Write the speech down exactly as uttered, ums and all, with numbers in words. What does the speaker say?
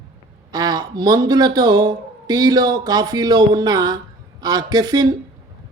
ఆ మందులతో టీలో, కాఫీలో ఉన్న ఆ కెఫిన్.